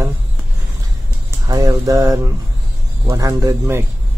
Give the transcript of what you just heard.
Higher than 100 meg.